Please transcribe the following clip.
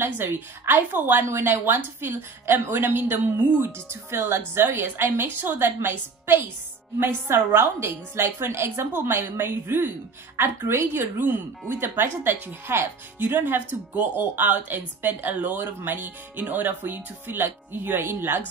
Luxury. I, for one, when I want to feel, when I'm in the mood to feel luxurious, I make sure that my space, my surroundings, like for an example, my room, upgrade your room with the budget that you have. You don't have to go all out and spend a lot of money in order for you to feel like you're in luxury.